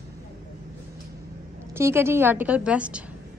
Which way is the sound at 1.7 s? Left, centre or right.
Centre.